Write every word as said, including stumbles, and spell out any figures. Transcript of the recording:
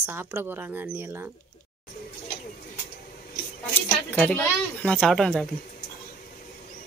சாப்பிட போகிறாங்க அண்ணியெல்லாம். கறி நான் சாப்பிட்டேன் சாப்பிட்டேன்.